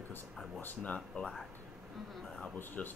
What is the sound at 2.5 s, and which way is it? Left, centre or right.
Speech, left.